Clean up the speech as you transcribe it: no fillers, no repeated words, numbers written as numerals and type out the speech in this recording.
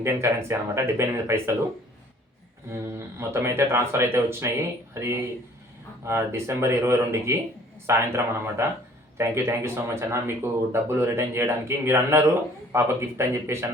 Indian currency అనమాట, 78 పైసలు. మొత్తం అయితే ట్రాన్స్ఫర్ అయితే వచ్చినాయి. అది డిసెంబర్ 22కి సాయంత్రం అనమాట. Thank you, thank you so much అన్న. మీకు డబ్బులు రిటర్న్ చేయడానికి మీరు అన్నారు పాప గిఫ్ట్ అని చెప్పేసి.